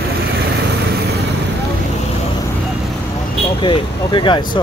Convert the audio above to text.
Okay guys, so.